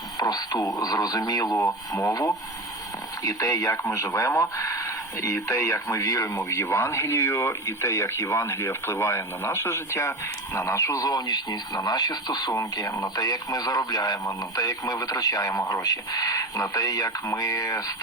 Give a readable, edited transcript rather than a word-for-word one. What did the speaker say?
Просту, зрозумілу мову, і те, як ми живемо, і те, як ми віримо в Євангелію, і те, як Євангелія впливає на наше життя, на нашу зовнішність, на наші стосунки, на те, як ми заробляємо, на те, як ми витрачаємо гроші, на те, як ми